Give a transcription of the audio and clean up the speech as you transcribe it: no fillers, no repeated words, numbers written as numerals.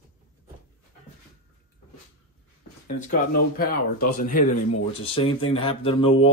And it's got no power. It doesn't hit anymore. It's the same thing that happened to the Milwaukee.